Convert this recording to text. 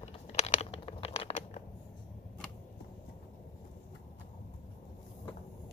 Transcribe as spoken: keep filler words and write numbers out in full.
(no speech)